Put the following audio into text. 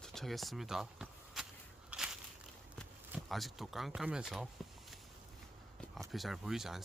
도착했습니다. 아직도 깜깜해서 앞이 잘 보이지 않습니다.